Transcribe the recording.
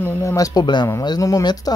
Não é mais problema, mas no momento tá.